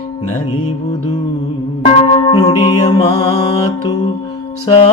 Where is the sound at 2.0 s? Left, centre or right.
Left.